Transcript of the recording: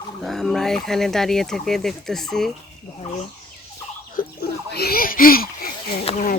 আমরা এখানে দাঁড়িয়ে থেকে দেখতেছি।